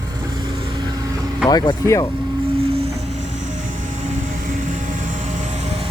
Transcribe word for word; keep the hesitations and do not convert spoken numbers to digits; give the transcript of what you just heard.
ร้อยกว่าเที่ยว